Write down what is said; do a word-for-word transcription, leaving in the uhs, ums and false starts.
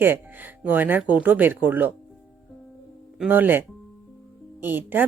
গয়নার কৌটো বের করলো, বলে, এটা।